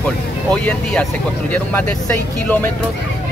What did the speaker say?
Hoy en día se construyeron más de 6 kilómetros.